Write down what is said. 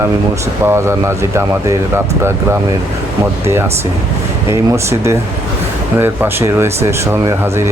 মসজিদ পাওয়া যায় না, যেটা আমাদের রাথুরা গ্রামের মধ্যে আছে। এই মসজিদের পাশে রয়েছে সমীর হাজির।